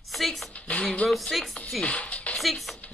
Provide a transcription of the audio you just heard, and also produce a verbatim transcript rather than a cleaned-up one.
Six zero six two six.